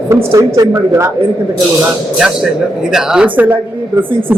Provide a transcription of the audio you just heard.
Full style change ಮಾಡಿದ್ದೀರಾ, ಏನಕ್ಕೆ ಅಂತ ಕೇಳ್ಬೋದಾ? ಯಾವ ಸ್ಟೈಲ್ ಇದಾ? ಹೇರ್ ಸ್ಟೈಲ್ ಆಗಲಿ, ಡ್ರೆಸ್ಸಿಂಗ್.